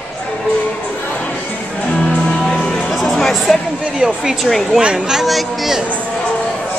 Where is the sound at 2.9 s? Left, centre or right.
Centre.